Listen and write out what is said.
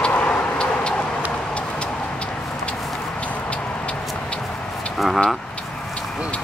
Uh-huh.